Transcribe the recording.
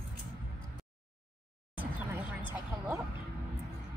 To come over and take a look.